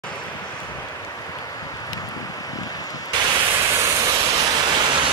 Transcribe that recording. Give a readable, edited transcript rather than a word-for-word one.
(no speech)